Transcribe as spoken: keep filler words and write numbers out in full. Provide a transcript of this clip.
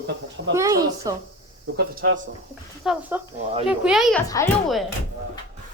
요카타 찾아. 고양이 있어. 요카타 찾았어. 찾았어? 어, 아, 저기 고양이가 자려고 해.